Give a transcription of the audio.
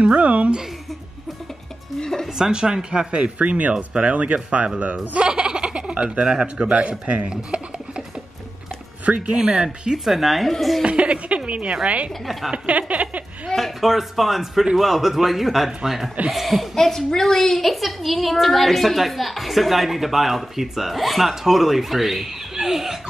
Room. Sunshine Cafe, free meals, but I only get 5 of those. Then I have to go back to paying. Free Game and pizza night. Convenient, right? Yeah. That corresponds pretty well with what you had planned. It's really... Except you need to buy the pizza. Except I need to buy all the pizza. It's not totally free.